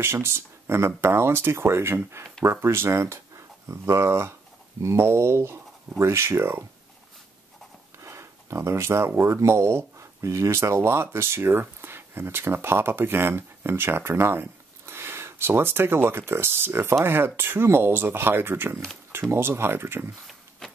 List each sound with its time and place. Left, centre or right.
0.0 s speech: right
8.0 s speech: right
20.2 s a sound: centre